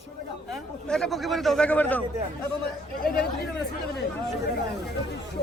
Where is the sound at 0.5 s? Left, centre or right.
Centre.